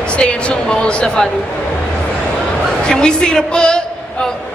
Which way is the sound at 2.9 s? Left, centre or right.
Centre.